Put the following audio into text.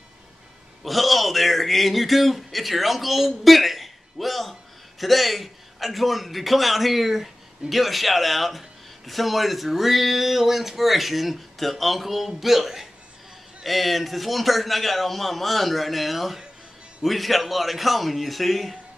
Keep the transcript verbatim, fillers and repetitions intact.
Well, hello there again, YouTube. It's your Uncle Billy. Well, today I just wanted to come out here and give a shout out to somebody that's a real inspiration to Uncle Billy. And this one person I got on my mind right now, we just got a lot in common, you see.